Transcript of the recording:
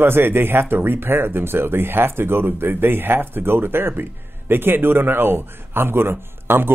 I said they have to reparent themselves. They have to go to therapy. They can't do it on their own. I'm gonna